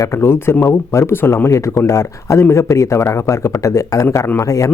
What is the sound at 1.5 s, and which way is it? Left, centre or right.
Speech, left.